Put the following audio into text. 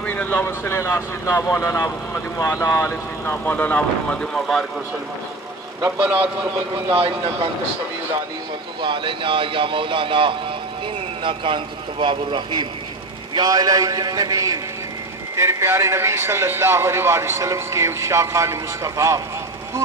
अल्लाहुम्मा सल्ली अला सय्यिदना मौलाना मुहम्मद व अला आलि सय्यिदना मौलाना मुहम्मद व बारिक वसल्लम। रब्बना तक़ब्बल मिन्ना इन्नका अंतस समीउल अलीम व तुब अलैना या मौलाना इन्नका अंतत तव्वाबुर रहीम। या इलाही, जितने भी तेरे प्यारे नबी सल्लल्लाहु अलैहि वसल्लम के उश्शाक़ान मुस्तफ़ा।